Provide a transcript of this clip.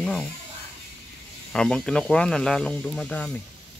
Oh. Habang kinukuha na, lalong dumadami.